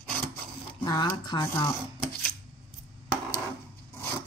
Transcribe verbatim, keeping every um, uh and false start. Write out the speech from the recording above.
拿卡刀。